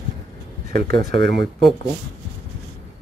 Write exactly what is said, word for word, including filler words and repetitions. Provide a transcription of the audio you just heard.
Se alcanza a ver muy poco.